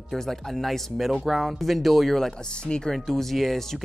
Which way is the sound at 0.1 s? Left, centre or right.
Centre.